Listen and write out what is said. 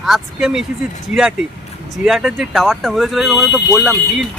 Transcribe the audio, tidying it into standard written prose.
আজকে আমি এসেছি জিরাটে। জিরাটের যে টাওয়ারটা হয়ে চলেছে তোমাদের তো বললাম, বিল্ড।